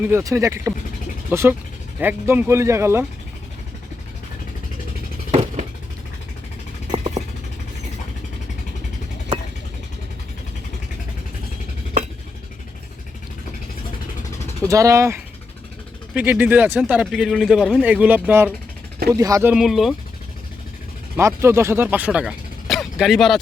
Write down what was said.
নিতে যাচ্ছেন, এই যে একটা দর্শক একদম কলিজা কালার। তো যারা প্রিকেট নিতে যাচ্ছেন তারা প্রিকেটগুলো নিতে পারবেন। এগুলো আপনার প্রতি হাজার মূল্য মাত্র 10,500 টাকা, গাড়ি ভাড়া।